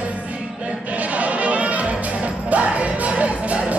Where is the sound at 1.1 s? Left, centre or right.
Right.